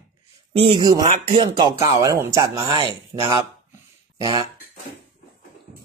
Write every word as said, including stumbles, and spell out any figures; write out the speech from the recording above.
นี่คือพระเครื่องเก่าๆนะผมจัดมาให้นะครับ นะฮะ